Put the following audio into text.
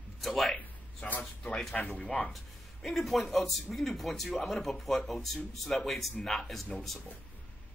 Delay. So how much delay time do we want? We can do 0.02. We can do 0.2. I'm going to put 0.02 so that way it's not as noticeable.